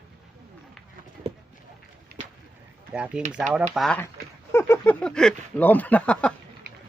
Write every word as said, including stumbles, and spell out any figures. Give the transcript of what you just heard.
อย่าพิงเสานะป๋า ล้มนะ